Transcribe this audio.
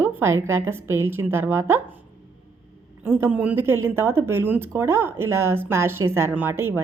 Fire crackers పేల్చిన తర్వాత ఇంకా ముందుకెళ్ళిన తర్వాత బెలూన్స్ కూడా ఇలా స్మాష్ చేశారనమాట.